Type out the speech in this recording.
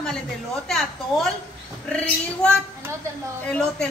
Tamales de elote, atol, rigua, elote loco. Elote.